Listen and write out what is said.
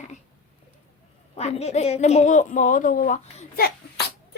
滑你冇摸到嘅話，即係。